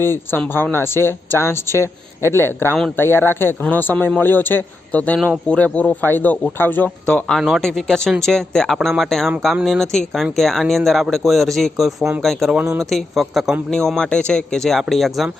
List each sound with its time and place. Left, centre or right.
0.0 s speech: left
7.0 s a man's voice: centre
12.5 s a man's voice: centre